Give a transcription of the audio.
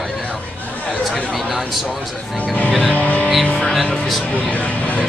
Right now. And it's going to be 9 songs, I think, and I'm going to aim for an end of the school year.